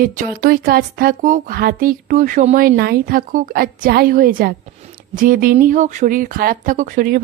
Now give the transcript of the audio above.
যতই কাজ থাকুক, হাতে একটু সময় নাই থাকুক, আর যাই হয়ে যাক, যে দিনই হোক, শরীর খারাপ থাকুক, শরীর।